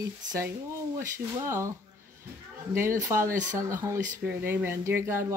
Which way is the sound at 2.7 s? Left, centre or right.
Right.